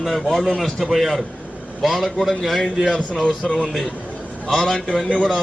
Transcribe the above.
వాళ్ళు నష్టపోయారు, వాళ్ళకు కూడా న్యాయం చేయాల్సిన అవసరం ఉంది. అలాంటివన్నీ కూడా.